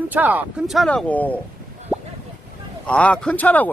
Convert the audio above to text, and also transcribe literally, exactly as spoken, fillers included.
차, 큰 차라고. 아, 큰 차라고.